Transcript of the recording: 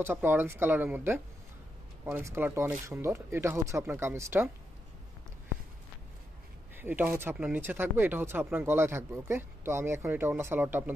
হচ্ছে আপনার অরেঞ্জ কালারের মধ্যে, অরেঞ্জ কালারটা অনেক সুন্দর। এটা হচ্ছে আপনার কামিজটা, এটা হচ্ছে আপনার নিচে থাকবে, এটা হচ্ছে আপনার গলায় থাকবে। ওকে, তো আমি এখন এটা ওড়না সালোয়ারটা আপনার।